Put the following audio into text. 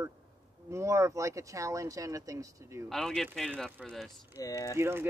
More of like a challenge and a things to do. I don't get paid enough for this. Yeah. You don't get.